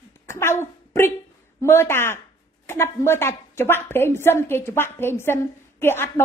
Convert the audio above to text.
ខ្មៅព្រិចមើលតាក្តិតមើលតាច្រវាក់ប្រេងម៉ាស៊ីនគេច្រវាក់ប្រេងម៉ាស៊ីនគេអត់។